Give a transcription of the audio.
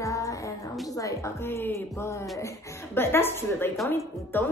And I'm just like, okay, but that's true. Like, don't